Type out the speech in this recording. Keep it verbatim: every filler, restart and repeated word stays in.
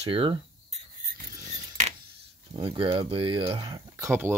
Here, I'm gonna grab a uh, couple of.